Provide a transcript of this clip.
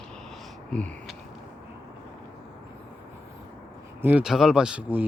이거 자갈밭이고.